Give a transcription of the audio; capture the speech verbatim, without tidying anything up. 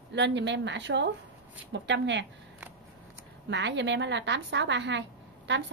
Lên giùm em mã số một trăm ngàn. Mã giùm em là tám sáu ba hai. tám.